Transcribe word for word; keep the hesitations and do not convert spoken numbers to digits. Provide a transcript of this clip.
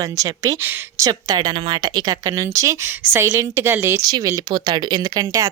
అని చెప్పి చెప్తాడనమాట. ఇక అక్కడ నుంచి సైలెంట్గా లేచి వెళ్ళిపోతాడు. ఎందుకంటే.